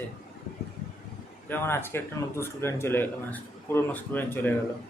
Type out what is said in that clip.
যেমন আজকে একটা নতুন স্টুডেন্ট চলে, মানে পুরোনো স্টুডেন্ট চলে গেল।